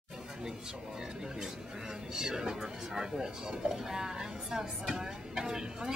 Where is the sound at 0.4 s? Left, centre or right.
Centre.